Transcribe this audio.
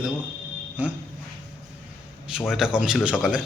দেবো। হ্যাঁ, সময়টা কম ছিল সকালে।